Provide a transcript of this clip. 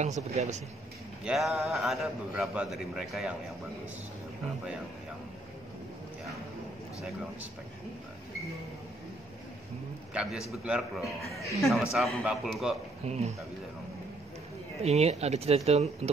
Seperti apa sih? Ya ada beberapa dari mereka yang bagus, ada beberapa yang saya kurang respect. Gak bisa sebut merek dong, sama-sama pembakul kok. Gak bisa dong. Ini ada cita-cita untuk